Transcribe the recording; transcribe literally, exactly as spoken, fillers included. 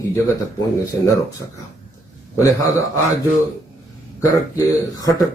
की जगह तक पहुंचने से न रोक सका। तो लिहाजा आज करक के खटक।